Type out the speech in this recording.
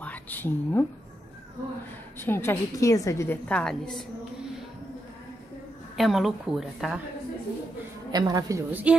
Quartinho. Gente, a riqueza de detalhes é uma loucura, tá? É maravilhoso. E